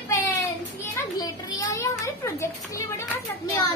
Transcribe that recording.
Pens, ये ना glittery है, ये हमारे प्रोजेक्ट्स के लिए बड़े मस्त लगते हैं।